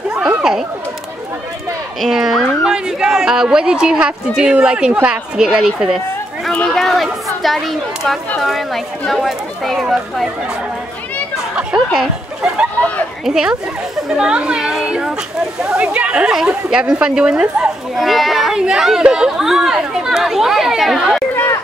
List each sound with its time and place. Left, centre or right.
0.4 s speech: centre
2.0 s speech: centre
6.7 s speech: centre
11.5 s speech: centre
17.9 s speech: centre